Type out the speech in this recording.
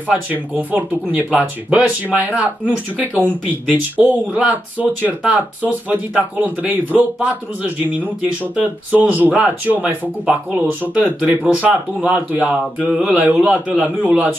Facem confortul cum ne place. Bă, și mai era, nu știu, cred că un pic, deci o urlat, s-o certat, s-o sfădit acolo între ei vreo 40 de minute și o tot s-o înjurat, ce o mai făcut pe acolo, și-o tot reproșat unul altuia că ăla i-o luat, ăla nu i-o luat.